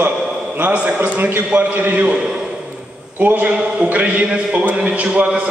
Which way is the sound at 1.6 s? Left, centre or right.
Right.